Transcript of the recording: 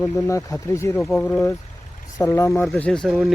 बंधूंना खात्रीशीर रोपाबरोबर सल्ला मार्गदर्शन सर्व.